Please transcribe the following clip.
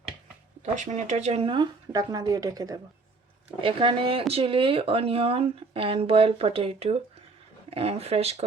10 মিনিটের জন্য ঢাকনা দিয়ে ঢেকে দেব। এখানে chilli, onion and boil potato and fresh.